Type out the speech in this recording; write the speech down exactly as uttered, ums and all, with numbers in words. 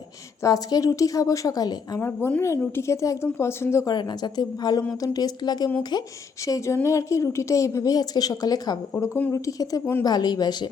তো আজকে রুটি খাবো সকালে। আমার বোন না রুটি খেতে একদম পছন্দ করে না, যাতে ভালো মতন টেস্ট লাগে মুখে, সেই জন্য আর কি রুটিটা এইভাবেই আজকে সকালে খাবো। ওরকম রুটি খেতে বোন ভালোই বাসে।